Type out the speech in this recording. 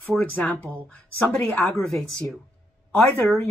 For example, somebody aggravates you. Either,